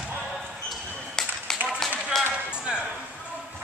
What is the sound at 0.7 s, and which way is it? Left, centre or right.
Basketball bounce, centre.